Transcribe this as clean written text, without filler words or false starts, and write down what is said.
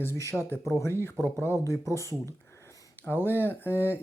Звіщати про гріх, про правду і про суд. Але